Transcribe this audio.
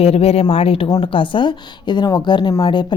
ಬೇರೆ ಬೇರೆ ಮಾಡಿ ಇಟ್ಕೊಂಡು ಕಾಸ ಇದನ್ನು ಒಗ್ಗರಣೆ ಮಾಡಿ.